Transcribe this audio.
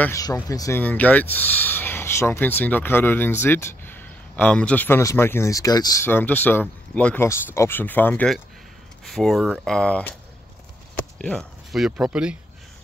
Strong Fencing and Gates, strongfencing.co.nz. Just finished making these gates, just a low cost option farm gate for your property.